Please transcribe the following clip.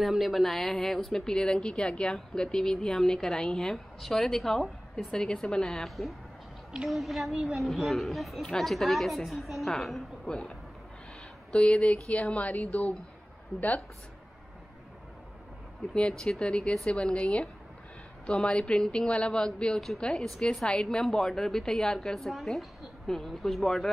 हमने बनाया है उसमें पीले रंग की क्या क्या गतिविधियां हमने कराई हैं। शौर्य दिखाओ किस तरीके से बनाया आपने। दूसरा भी बन गया, बस इसका अच्छे तरीके से। हाँ कोई बात। तो ये देखिए हमारी दो डक्स कितनी अच्छी तरीके से बन गई हैं। तो हमारी प्रिंटिंग वाला वर्क भी हो चुका है। इसके साइड में हम बॉर्डर भी तैयार कर सकते हैं। कुछ बॉर्डर।